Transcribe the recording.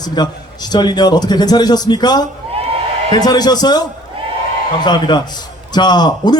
시절 인연 어떻게 괜찮으셨습니까? 괜찮으셨어요? 감사합니다. 자, 오늘.